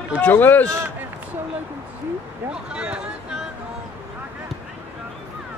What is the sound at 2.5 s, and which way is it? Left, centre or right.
Speech, centre.